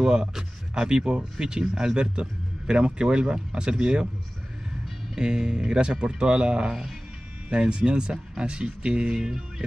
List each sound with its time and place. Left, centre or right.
0.0 s a man's voice: right
5.1 s a man's voice: centre
9.0 s speech: centre